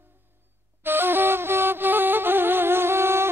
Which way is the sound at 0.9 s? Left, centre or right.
Right.